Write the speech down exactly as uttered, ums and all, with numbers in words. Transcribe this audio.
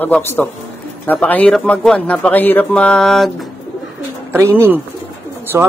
Kagwaps to. Napakahirap magwan, napakahirap mag training. So